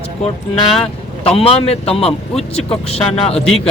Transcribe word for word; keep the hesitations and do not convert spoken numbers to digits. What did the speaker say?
રાજકોટના તમામે તમામ ઉચ્ચ કક્ષાના અધિકારી.